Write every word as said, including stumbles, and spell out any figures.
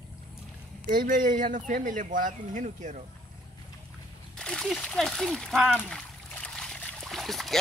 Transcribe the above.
এই মেয়ে এই হেন ফ্যামিলি বলা, তুমি হেনু কি আরো? It is testing farm.